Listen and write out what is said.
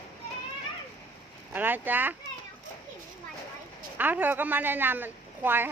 อะไรจ๊ะ เอาเธอก็มาแนะนำควาย